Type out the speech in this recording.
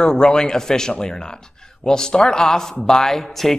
Rowing efficiently or not. We'll start off by taking